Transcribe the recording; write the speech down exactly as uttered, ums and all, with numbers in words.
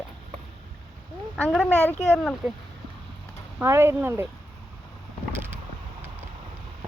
അങ്ങോട്ട് മേലേക്ക് കയറി നടക്ക്, മഴ വരുന്നുണ്ട്.